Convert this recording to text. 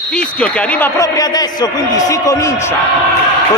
Fischio che arriva proprio adesso, quindi si comincia.